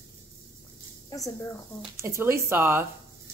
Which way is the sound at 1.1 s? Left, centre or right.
Centre.